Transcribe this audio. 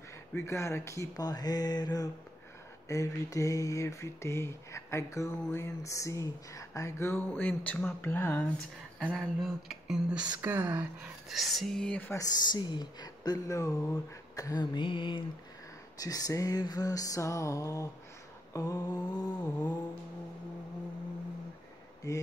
We gotta keep our head up. Every day, every day, I go and see. I go into my blinds and I look in the sky to see if I see the Lord coming to save us all. Oh, yeah.